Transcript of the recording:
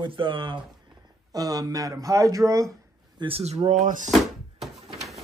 With Madame Hydra. This is Ross.